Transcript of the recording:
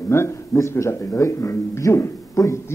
Mais ce que j'appellerais une biopolitique.